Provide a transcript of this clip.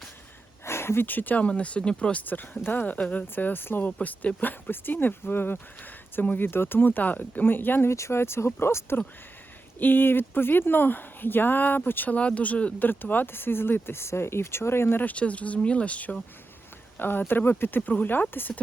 Відчуття у мене сьогодні простір, да? Це слово постійне в цьому відео. Тому так, я не відчуваю цього простору. І, відповідно, я почала дуже дратуватися і злитися. І вчора я нарешті зрозуміла, що треба піти прогулятися.